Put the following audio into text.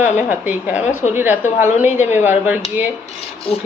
আমি হাতেই খাই। আমার শরীর এত ভালো নেই যে আমি বারবার গিয়ে উঠে।